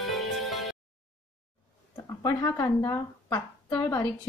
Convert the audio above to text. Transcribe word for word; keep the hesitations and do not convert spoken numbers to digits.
तर आपण हा कांदा पातळ बारीक.